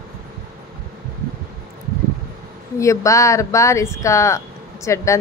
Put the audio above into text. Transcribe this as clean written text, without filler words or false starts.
ये बार बार इसका चड्डा।